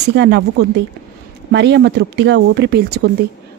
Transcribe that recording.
కసిగా నవ్వుకుంది. మరియమ్మ తృప్తిగా ఊపిరి పీల్చుకుంది.